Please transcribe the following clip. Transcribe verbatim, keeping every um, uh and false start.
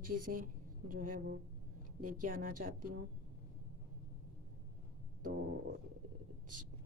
चीज़ें जो है वो लेके आना चाहती हूँ। तो।